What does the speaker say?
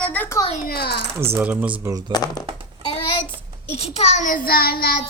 Da koydu. Zarımız burada. Evet, iki tane zarlar.